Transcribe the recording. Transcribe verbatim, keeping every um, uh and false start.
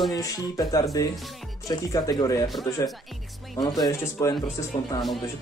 Nejsilnější petardy třetí kategorie, protože ono to je ještě spojen prostě s fontánou, takže.